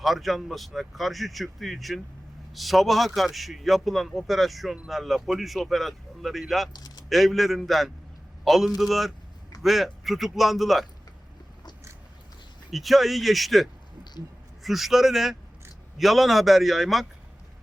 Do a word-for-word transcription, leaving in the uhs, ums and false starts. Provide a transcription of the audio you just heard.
Harcanmasına karşı çıktığı için sabaha karşı yapılan operasyonlarla, polis operasyonlarıyla evlerinden alındılar ve tutuklandılar. İki ayı geçti. Suçları ne? Yalan haber yaymak.